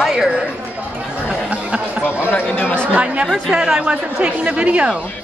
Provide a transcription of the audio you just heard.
Liar. Well, I'm not going to do my I never said I wasn't taking a video.